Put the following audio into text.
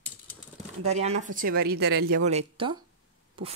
Ad Arianna faceva ridere il diavoletto.